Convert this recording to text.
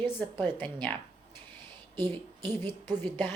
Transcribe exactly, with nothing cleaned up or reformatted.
Запитання і, і відповідає.